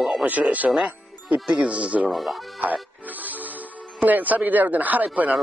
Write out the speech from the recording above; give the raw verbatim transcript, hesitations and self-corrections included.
面白いですよね。一匹ずつ釣るのが。はい。で、サビキでやるとね、腹いっぱいになる。